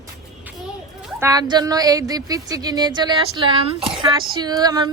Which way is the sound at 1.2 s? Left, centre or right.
Centre.